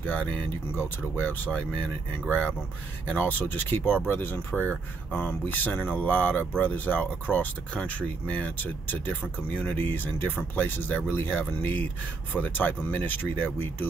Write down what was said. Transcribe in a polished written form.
Got in. You can go to the website, man, and grab them. And also just keep our brothers in prayer. We sending a lot of brothers out across the country, man, to different communities and different places that really have a need for the type of ministry that we do.